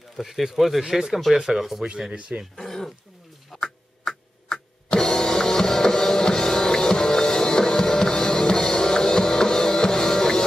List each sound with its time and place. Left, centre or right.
0.2 s speech: centre
0.8 s speech: centre
2.5 s a sound: centre
6.9 s music: centre